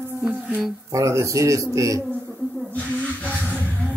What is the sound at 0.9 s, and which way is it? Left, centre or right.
Speech, right.